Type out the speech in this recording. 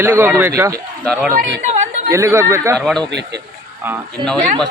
ಎಲ್ಲಿಗೆ ಹೋಗ್ಬೇಕು? ಧಾರವಾಡ ಹೋಗ್ಲಿಕ್ಕೆ. ಎಲ್ಲಿಗೆ ಹೋಗ್ಬೇಕಾ? ಧಾರವಾಡ ಹೋಗ್ಲಿಕ್ಕೆ. ಇನ್ನವರಿಗೆ ಬಸ್.